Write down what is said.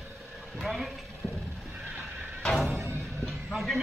Now give me.